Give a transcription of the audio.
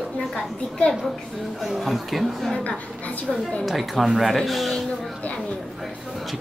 なんかでっかいボックスみたいな。 Pumpkin. なんかはしごみたいな。 Daikon radish. それの上に登って雨が降る。